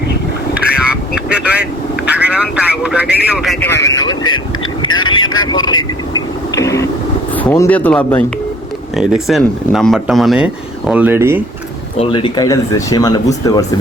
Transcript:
আপনি তো ভাই টাকা যখন উঠাইতে গেলে উঠাইতে পারবেন না, বুঝছেন? আমি আপনার ফোন দিচ্ছি। ফোন দিয়ে তো লাভ নাই। এই দেখছেন নাম্বারটা মানে অলরেডি কাইটা দিছে, সে মানে বুঝতে পারছে।